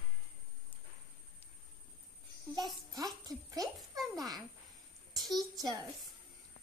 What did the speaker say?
Respected Principal Ma'am, teachers,